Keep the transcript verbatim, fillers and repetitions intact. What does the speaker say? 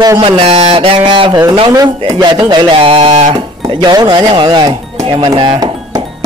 Cô mình đang phụ nấu nước, giờ chuẩn bị là vỗ nữa nha mọi người. Nhà mình.